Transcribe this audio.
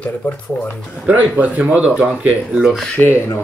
Teleport fuori. Però in qualche modo anche lo sceno.